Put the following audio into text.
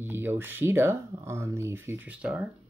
Yoshida on the Future Star.